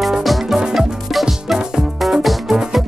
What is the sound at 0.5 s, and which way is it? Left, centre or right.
Music, centre.